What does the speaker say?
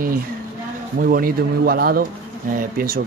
Muy bonito y muy igualado. Pienso.